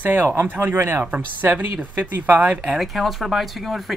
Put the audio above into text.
Sale. I'm telling you right now, from 70 to 55 and accounts for the buy two get one free.